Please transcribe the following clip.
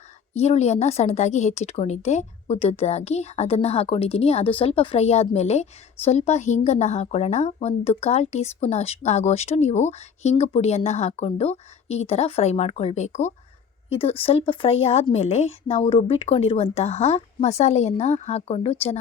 ಈರುಳ್ಳಿಯನ್ನು ಸಣ್ಣದಾಗಿ ಹೆಚ್ಚಿಟ್ಕೊಂಡಿದ್ದೆ ಉದ್ದುದ್ದಾಗಿ, ಅದನ್ನು ಹಾಕ್ಕೊಂಡಿದ್ದೀನಿ. ಅದು ಸ್ವಲ್ಪ ಫ್ರೈ ಆದಮೇಲೆ ಸ್ವಲ್ಪ ಹಿಂಗನ್ನು ಹಾಕ್ಕೊಳ್ಳೋಣ. ಒಂದು 1/4 ಟೀ ಸ್ಪೂನ್ ಆಗುವಷ್ಟು ನೀವು ಹಿಂಗು ಪುಡಿಯನ್ನು ಹಾಕ್ಕೊಂಡು ಈ ಥರ ಫ್ರೈ ಮಾಡ್ಕೊಳ್ಬೇಕು. ಇದು ಸ್ವಲ್ಪ ಫ್ರೈ ಆದಮೇಲೆ ನಾವು ರುಬ್ಬಿಟ್ಕೊಂಡಿರುವಂತಹ ಮಸಾಲೆಯನ್ನು ಹಾಕ್ಕೊಂಡು ಚೆನ್ನಾಗಿ.